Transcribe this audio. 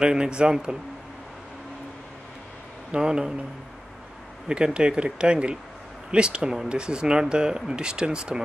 An example, no, we can take a rectangle list command. This is not the distance command.